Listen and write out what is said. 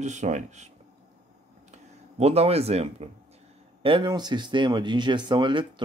Condições. Vou dar um exemplo. L é um sistema de injeção eletrônica.